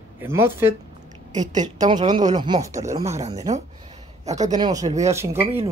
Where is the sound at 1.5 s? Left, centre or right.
Right.